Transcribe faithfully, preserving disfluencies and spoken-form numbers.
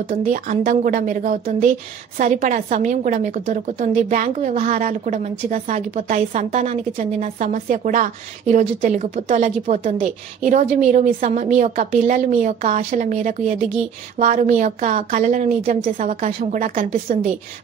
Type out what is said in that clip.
అవుతుంది, అందం కూడా మెరుగవుతుంది, సరిపడా సమయం కూడా మీకు దొరుకుతుంది. బ్యాంకు వ్యవహారాలు కూడా మంచిగా సాగిపోతాయి. సంతానానికి చెందిన సమస్య కూడా ఈరోజు తెలుగు తొలగిపోతుంది. ఈరోజు మీరు మీ సమ మీ యొక్క పిల్లలు మీ యొక్క ఆశల మేరకు ఎదిగి వారు మీ యొక్క కలలను నిజం చేసే అవకాశం కూడా కనిపిస్తుంది.